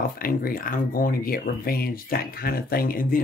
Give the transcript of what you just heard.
Angry, I'm going to get revenge, that kind of thing. And then